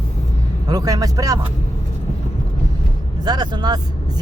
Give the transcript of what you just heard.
Рухаємось прямо. Зараз у нас.